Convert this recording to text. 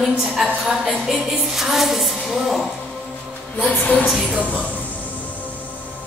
To Epcot, and it is out of this world. Let's go take a look.